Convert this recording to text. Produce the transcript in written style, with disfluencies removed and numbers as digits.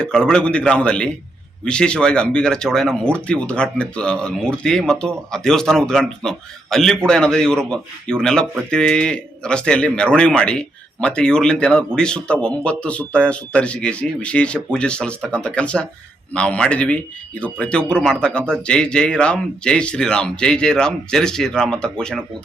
ಕಳಬಳಗುಂದಿ ಗ್ರಾಮದಲ್ಲಿ ವಿಶೇಷವಾಗಿ ಅಂಬಿಗರ ಚೌಡಯ್ಯನ ಮೂರ್ತಿ ಉದ್ಘಾಟನೆ ಇತ್ತು, ಮೂರ್ತಿ ಮತ್ತು ಆ ದೇವಸ್ಥಾನ ಉದ್ಘಾಟನೆ ಇತ್ತು. ಅಲ್ಲಿ ಕೂಡ ಏನಂದರೆ ಇವ್ರನ್ನೆಲ್ಲ ಪ್ರತಿ ರಸ್ತೆಯಲ್ಲಿ ಮೆರವಣಿಗೆ ಮಾಡಿ ಮತ್ತು ಇವ್ರಲಿಂತ ಏನಾದ್ರು ಗುಡಿ ಸುತ್ತ 9 ಸುತ್ತ ಸುತ್ತರಿಸಿಗೇಸಿ ವಿಶೇಷ ಪೂಜೆ ಸಲ್ಲಿಸ್ತಕ್ಕಂಥ ಕೆಲಸ ನಾವು ಮಾಡಿದ್ದೀವಿ. ಇದು ಪ್ರತಿಯೊಬ್ಬರು ಮಾಡ್ತಕ್ಕಂಥ ಜೈ ಜೈ ರಾಮ್ ಜೈ ಶ್ರೀರಾಮ್, ಜೈ ಜೈ ರಾಮ್ ಜೈ ಶ್ರೀರಾಮ್ ಅಂತ ಘೋಷಣೆ ಕೂಗ್ತಾ.